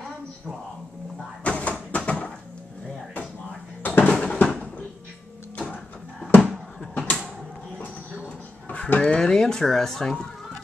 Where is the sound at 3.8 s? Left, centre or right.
Left.